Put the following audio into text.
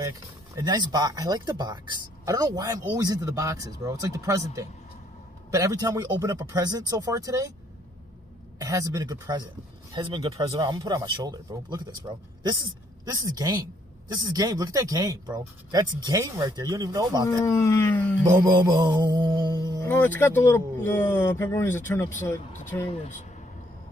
A nice box. I like the box. I don't know why I'm always into the boxes, bro. It's like the present thing. But every time we open up a present so far today, it hasn't been a good present. It hasn't been a good present. I'm gonna put it on my shoulder, bro. Look at this, bro. This is game. This is game. Look at that game, bro. That's game right there. You don't even know about that. Boom, boom, boom. No, it's got the little pepperonis that turn upside, to turn inwards.